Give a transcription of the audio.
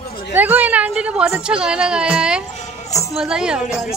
देखो इन आंटी ने बहुत अच्छा गाना गाया है, मजा ही आ गया।